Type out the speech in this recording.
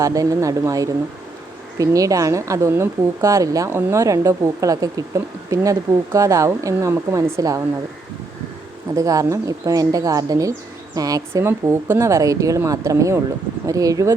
ഗാർഡനിൽ നടുമായിരുന്നു. പിന്നീടാണ് അതൊന്നും പൂക്കാറില്ല, ഒന്നോ രണ്ടോ പൂക്കളൊക്കെ കിട്ടും, പിന്നെ അത് പൂക്കാതാവും എന്ന് നമുക്ക് മനസ്സിലാവുന്നത്. അത് കാരണം ഇപ്പം എന്റെ ഗാർഡനിൽ മാക്സിമം പൂക്കുന്ന വെറൈറ്റികൾ മാത്രമേ ഉള്ളൂ. ഒരു 70.